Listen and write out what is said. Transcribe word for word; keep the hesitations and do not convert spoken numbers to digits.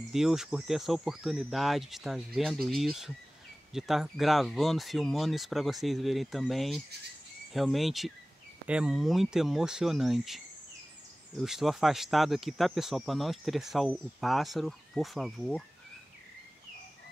Deus por ter essa oportunidade de estar vendo isso, de estar gravando, filmando isso para vocês verem também. Realmente é muito emocionante. Eu estou afastado aqui, tá, pessoal? Para não estressar o, o pássaro, por favor.